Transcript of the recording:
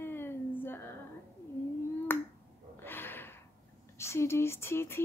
See these teeth?